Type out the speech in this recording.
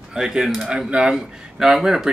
I'm going to